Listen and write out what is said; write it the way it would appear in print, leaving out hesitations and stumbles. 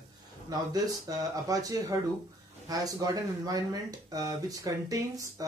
Now this Apache Hadoop has got an environment which contains